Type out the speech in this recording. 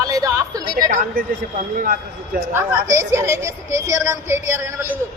వాళ్ళు ఏదో ఆస్తులు తిన్నట్టు. కాంగ్రెస్ చేసే పనులను ఆకర్షించారు. కేసీఆర్ ఏం చేస్తే, కేసీఆర్ కానీ కేటీఆర్ కానీ వాళ్ళు.